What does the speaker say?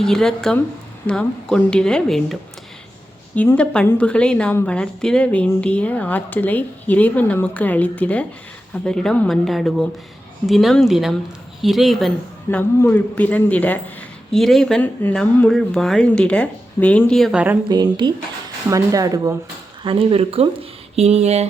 இரக்கம் நாம் கொண்டிட வேண்டும். இந்த பண்புகளை நாம் வளர்த்திட வேண்டிய ஆற்றலை இறைவன் நமக்கு அளித்திட அவரிடம் மன்றாடுவோம். தினம் தினம் இறைவன் நம்முள் பிறந்திட, இறைவன் நம்முள் வாழ்ந்திட வேண்டிய வரம் வேண்டி மன்றாடுவோம். அனைவருக்கும் இனிய.